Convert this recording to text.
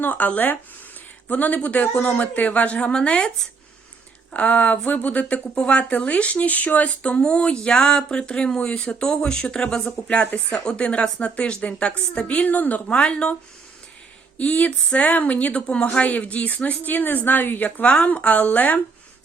Але воно не буде економити ваш гаманець. Ви будете купувати лишнє щось, тому я притримуюся того, що треба закуплятися один раз на тиждень так стабільно, нормально. І це мені допомагає в дійсності. Не знаю, як вам, але.